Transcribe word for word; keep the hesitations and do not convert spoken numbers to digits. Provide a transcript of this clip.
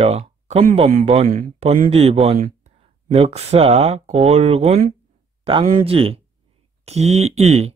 근본본, 본디본, 넉사, 골군, 땅지, 기이.